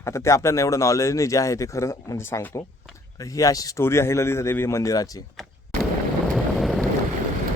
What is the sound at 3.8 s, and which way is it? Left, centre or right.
A man's voice, left.